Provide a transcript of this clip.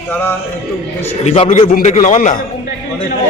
যারা একটু বেশি রিপাবলিকের বুমটা একটু নামান না। অনেক।